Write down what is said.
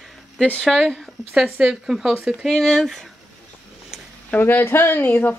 This show, Obsessive Compulsive Cleaners. And we're going to turn these off.